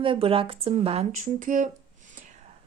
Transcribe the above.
Ve bıraktım ben. Çünkü